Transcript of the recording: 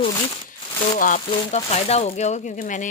होगी तो आप लोगों का फ़ायदा हो गया होगा, क्योंकि मैंने।